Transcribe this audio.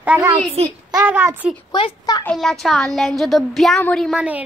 Ragazzi, questa è la challenge. Dobbiamo rimanere.